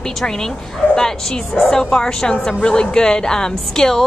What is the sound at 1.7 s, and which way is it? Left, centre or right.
A woman's voice, centre.